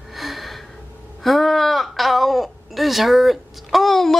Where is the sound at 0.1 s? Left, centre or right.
Centre.